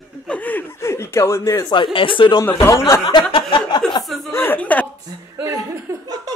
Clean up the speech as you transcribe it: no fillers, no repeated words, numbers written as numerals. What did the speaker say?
You go in there, it's like acid on the bowl. Sizzling.